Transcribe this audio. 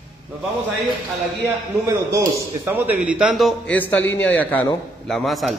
Nos vamos a ir a la guía número 2. Estamos debilitando esta línea de acá, ¿no? La más alta.